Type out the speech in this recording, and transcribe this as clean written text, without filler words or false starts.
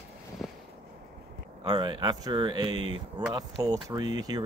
All right, after a rough hole 3, here